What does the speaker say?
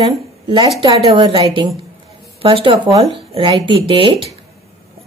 Let's start our writing. First of all, write the date.